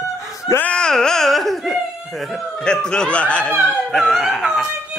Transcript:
É trollagem.